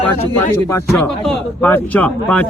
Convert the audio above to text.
500 500 500 500।